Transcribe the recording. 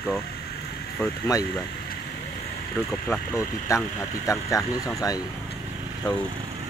ក៏ធ្វើថ្មីបាទ ឬក៏ផ្លាស់ប្ដូរទីតាំង ថាទីតាំងចាស់នេះសង្ស័យត្រូវ។